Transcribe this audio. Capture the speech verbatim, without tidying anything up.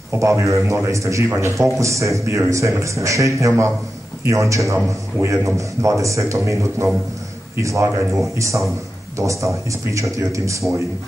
Obavio je mnoga istraživanja, pokuse, bio je u svemirskim šetnjama i on će nam u jednom dvadesetminutnom izlaganju i sam dosta ispričati o tim svojim.